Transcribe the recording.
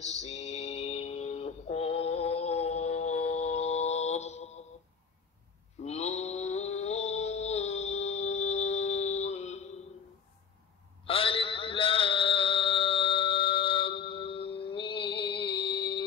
سين قاف نون ألف لام.